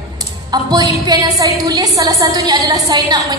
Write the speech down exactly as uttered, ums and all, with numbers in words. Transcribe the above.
Apa impian yang saya tulis, salah satunya adalah saya nak.